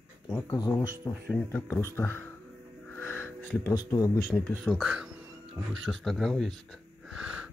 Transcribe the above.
Оказалось, что все не так просто. Если простой обычный песок больше 100 грамм весит,